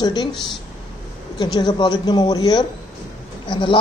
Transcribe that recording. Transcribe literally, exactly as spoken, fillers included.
Settings, you can change the project name over here. And the last